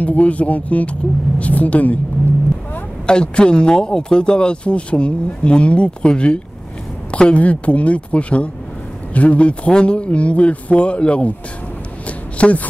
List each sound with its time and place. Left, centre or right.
0.0 s a woman's voice: left
3.1 s speech: centre
12.4 s a woman's voice: left